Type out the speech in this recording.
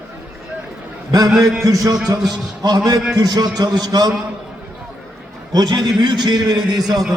Ahmet Kürşat Çalışkan, Kocaeli Büyükşehir Belediyesi adına.